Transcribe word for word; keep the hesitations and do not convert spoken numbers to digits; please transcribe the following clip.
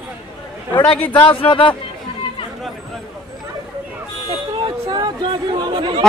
एउटा गीत जाओस् न त।